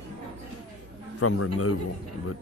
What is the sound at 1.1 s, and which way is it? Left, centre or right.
Speech, left.